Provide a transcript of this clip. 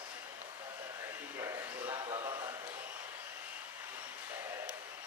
แต่ไหนที่อยากอนุรักษ์เราก็ทำแต่